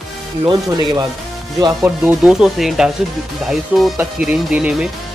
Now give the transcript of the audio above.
Launch होने के बाद, जो आपको 200 से 250 तक की रेंज देने में।